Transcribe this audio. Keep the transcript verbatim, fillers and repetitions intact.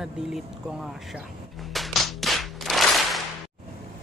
Na-delete ko nga siya.